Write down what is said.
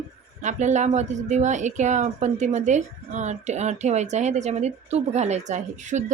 आपल्याला लांब वातीचा दिवा एका पंतीमध्ये ठेवायचा आहे. त्याच्यामध्ये तूप घालायचं आहे, शुद्ध.